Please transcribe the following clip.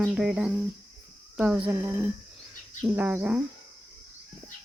100 అని, 1000 అని ఇలాగా.